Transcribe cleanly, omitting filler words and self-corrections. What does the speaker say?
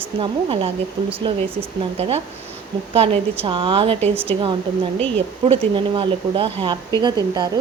అలాగే పులుసులో వేసిస్తున్నాం కదా, ముక్క అనేది చాలా టేస్టీగా ఉంటుందండి. ఎప్పుడు తినని వాళ్ళు కూడా హ్యాపీగా తింటారు.